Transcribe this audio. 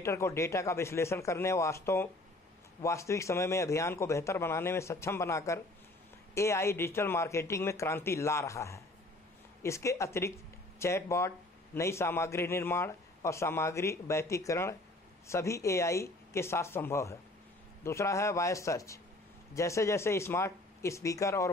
को डेटा का विश्लेषण करने, वास्तविक समय में अभियान को बेहतर बनाने में सक्षम बनाकर AI digital marketing में क्रांति ला रहा है। इसके अतिरिक्त चैटबॉट, नई सामग्री निर्माण और सामग्री व्यतिकरण सभी AI के साथ संभव है। दूसरा है वॉइस सर्च। जैसे जैसे स्मार्ट स्पीकर और